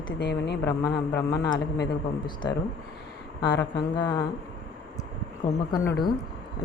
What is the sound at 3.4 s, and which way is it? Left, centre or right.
Speech, centre.